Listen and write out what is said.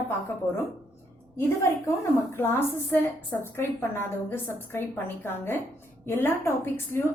பார்க்க போகிறோம். இது வரைக்கும் நம்ம கிளாஸஸை சப்ஸ்கிரைப் பண்ணாதவங்க சப்ஸ்கிரைப் பண்ணிக்காங்க. எல்லா டாபிக்ஸ்லையும்.